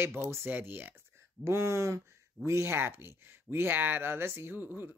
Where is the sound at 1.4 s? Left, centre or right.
Right.